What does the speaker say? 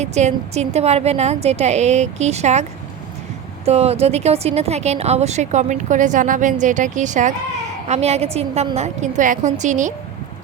চিনতে পারবে না যেটা কী শাক। তো যদি কেউ চিনে থাকেন অবশ্যই কমেন্ট করে জানাবেন যে এটা কী শাক। আমি আগে চিনতাম না, কিন্তু এখন চিনি।